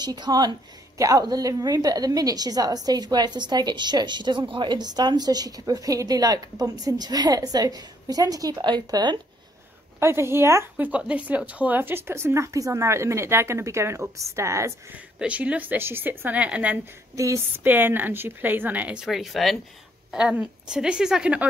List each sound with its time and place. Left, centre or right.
0.0 s a woman's voice: right
0.9 s a woman's voice: right
8.5 s speech: right
9.9 s speech: right
10.8 s speech: centre; by 14.7 s right
15.1 s a woman's voice: centre
17.1 s a sound: right
17.6 s a woman's voice: right
19.0 s a woman's voice: centre